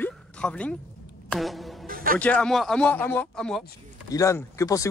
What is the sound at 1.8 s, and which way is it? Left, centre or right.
Music, right.